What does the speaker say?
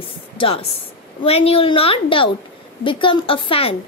DOS. When you'll not doubt, become a fan.